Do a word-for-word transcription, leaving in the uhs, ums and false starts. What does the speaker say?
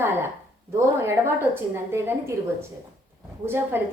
అలా దూరం ఎడబాటు వచ్చింది, అంతేగాని తిరిగి వచ్చాడు. పూజా ఫలితం.